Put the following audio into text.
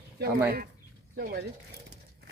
เอาใหม่ เชือกใหม่ดิ